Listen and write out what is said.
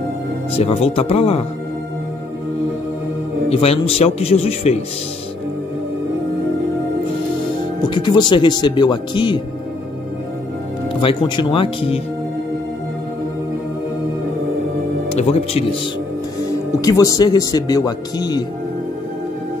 Você vai voltar para lá e vai anunciar o que Jesus fez. Porque o que você recebeu aqui vai continuar aqui. Eu vou repetir isso. O que você recebeu aqui